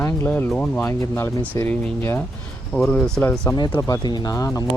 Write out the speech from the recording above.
பேங்க்கில் லோன் வாங்கியிருந்தாலுமே சரி, நீங்கள் ஒரு சில சமயத்தில் பார்த்தீங்கன்னா நம்ம.